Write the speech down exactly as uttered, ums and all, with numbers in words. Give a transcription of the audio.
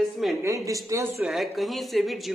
यानी डिस्टेंस जो है कहीं से भी।